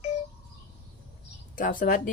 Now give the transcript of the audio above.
กราบสวัสดี